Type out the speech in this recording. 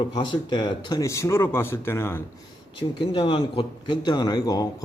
봤을 때 턴의 신호로 봤을 때는 지금 굉장한 아니고.